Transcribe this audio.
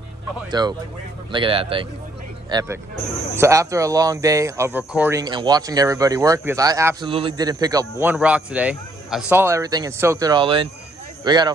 Dope. Look at that thing. Epic. So after a long day of recording and watching everybody work, because I absolutely didn't pick up one rock today, I saw everything and soaked it all in. We got a